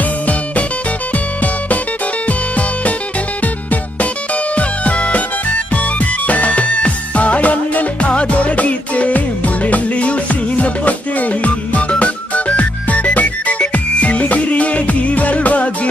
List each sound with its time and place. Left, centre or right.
2.2 s music: left
4.6 s music: left